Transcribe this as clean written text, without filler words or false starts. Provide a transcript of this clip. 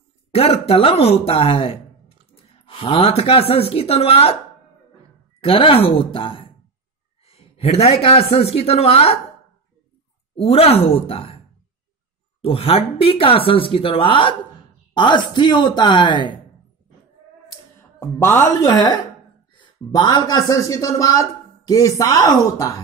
करतलम होता है। हाथ का संस्कृत अनुवाद करह होता है। हृदय का संस्कृत अनुवाद उरह होता है। तो हड्डी का संस्कृत अनुवाद अस्थि होता है। बाल जो है, बाल का संस्कृत अनुवाद केसा होता है।